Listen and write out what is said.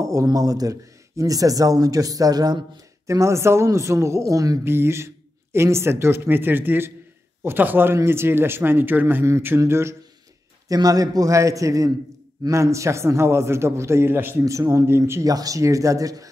Olmalıdır. İndi isə zalını göstərirəm. Deməli, zalın uzunluğu 11, eni isə 4 metrdir. Otaqların necə yerləşməyini görmək mümkündür. Deməli, bu həyət evin mən şəxsən hal-hazırda burada yerləşdiyim üçün onu deyim ki, yaxşı yerdədir.